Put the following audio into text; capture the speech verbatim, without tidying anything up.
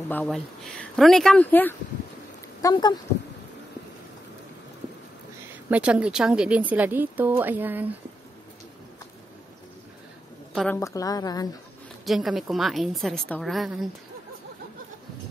Bawal. Ronnie, come here. Come, come. May tiyanggi-tiyanggi din sila dito. Ayan. Parang Baclaran. Diyan kami kumain sa restaurant.